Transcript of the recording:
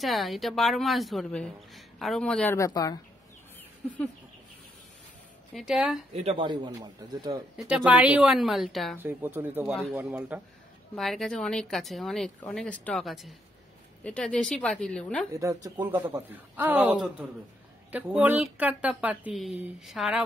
আচ্ছা, এটা 12 মাস ধরবে, আরো মজার ব্যাপার। এটা এটা বাড়ি ওয়ান মালটা, যেটা এটা বাড়ি ওয়ান মালটা, সেই প্রচলিত বাড়ি ওয়ান মালটা। বাইরের কাছে অনেক কাছে, অনেক অনেক স্টক আছে। এটা দেশি পাতি লেবু না? এটা হচ্ছে কলকাতা পাতি, সারা বছর ধরবে। এটা কলকাতা পাতি, সারা।